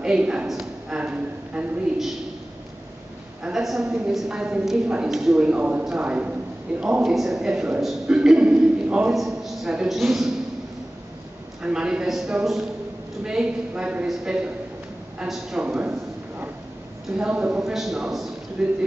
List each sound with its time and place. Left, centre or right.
0.0 s a woman's voice: centre
3.4 s a woman's voice: centre
9.1 s a man's voice: centre
11.6 s a woman's voice: centre
17.2 s a woman's voice: centre
17.6 s a man's voice: centre